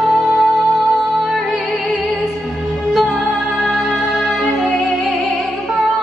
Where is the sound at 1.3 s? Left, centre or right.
Centre.